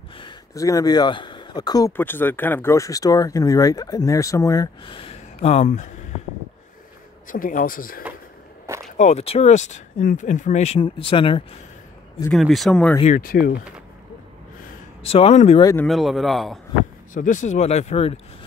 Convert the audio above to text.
There's going to be a Coop, which is a kind of grocery store, going to be right in there somewhere. Something else is... Oh, the Tourist Information Center is going to be somewhere here too. So I'm going to be right in the middle of it all. So this is what I've heard.